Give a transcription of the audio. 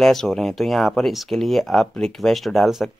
हो रहे हैं। तो यहाँ पर इसके लिए आप रिक्वेस्ट डाल सकते।